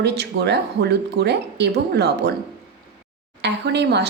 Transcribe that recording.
মরিচ গুঁড়া, হলুদ গুঁড়া এবং লবণ। এখন এই